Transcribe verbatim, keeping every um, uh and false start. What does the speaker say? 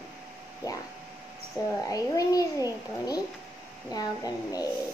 Yeah. So are you in using your pony? Now I'm gonna make.